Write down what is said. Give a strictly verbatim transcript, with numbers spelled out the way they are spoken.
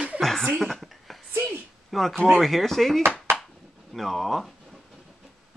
Sadie! Sadie! You wanna come over here, Sadie? No.